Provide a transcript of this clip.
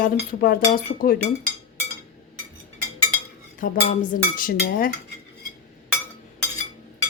Yarım su bardağı su koydum tabağımızın içine.